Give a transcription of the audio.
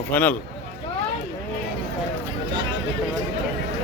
Final?